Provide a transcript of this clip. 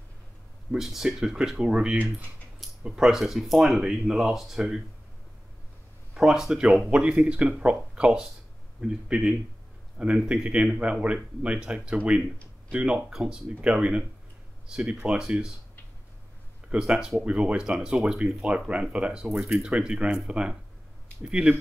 Which sits with critical review of process. And finally, in the last two, price the job. What do you think it's going to cost when you're bidding? And then think again about what it may take to win. Do not constantly go in at silly prices, because that's what we've always done. It's always been 5 grand for that. It's always been 20 grand for that. If you